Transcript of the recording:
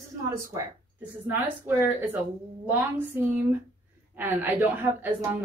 This is not a square. This is not a square. It's a long seam, and I don't have as long